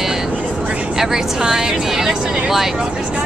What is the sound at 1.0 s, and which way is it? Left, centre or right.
Speech, centre.